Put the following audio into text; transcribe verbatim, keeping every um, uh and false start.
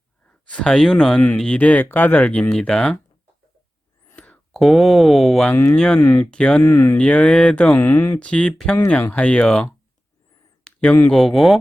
사유는 일의 까닭입니다. 고, 왕년, 견, 여애 등 지평양하여 영고고.